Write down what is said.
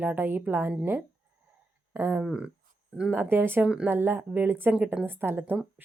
കേട്ടോ ഈ പ്ലാന്റിന്. അത്യാവശ്യം നല്ല വെളിച്ചം കിട്ടുന്ന സ്ഥലത്തും.